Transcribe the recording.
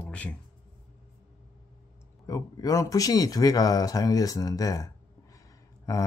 부싱. 요런 부싱이 두 개가 사용이 되었었는데,